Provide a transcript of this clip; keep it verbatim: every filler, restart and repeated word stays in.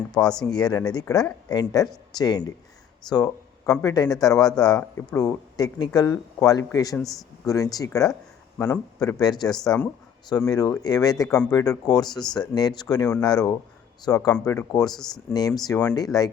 Passing year అనేది ఇక్కడ enter చేయండి. సో కంప్లీట్ అయిన తర్వాత ఇప్పుడు టెక్నికల్ క్వాలిఫికేషన్స్ గురించి ఇక్కడ మనం ప్రిపేర్ చేస్తాము. సో మీరు ఏవైతే కంప్యూటర్ కోర్సెస్ నేర్చుకొని ఉన్నారో, సో ఆ computer courses names ఇవ్వండి. లైక్.